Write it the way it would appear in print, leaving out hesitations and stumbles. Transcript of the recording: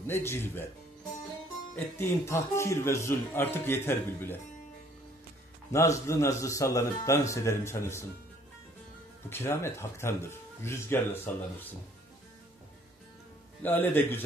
Ne cilve. Ettiğin tahkir ve zulm artık yeter bülbüle. Nazlı nazlı sallanıp dans ederim sanırsın. Bu keramet haktandır, rüzgarla sallanırsın. Lale de güzel.